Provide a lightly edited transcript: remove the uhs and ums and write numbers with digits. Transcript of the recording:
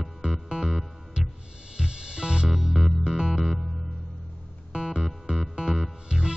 (no speech)